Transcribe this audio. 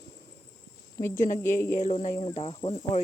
Medyo nagye-yellow na yung dahon or